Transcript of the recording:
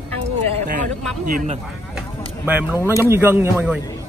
Ăn nghề nè, nước mắm. Diêm nè, mềm luôn, nó giống như gân nha mọi người.